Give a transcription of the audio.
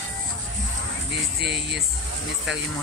Везде есть места, где можно.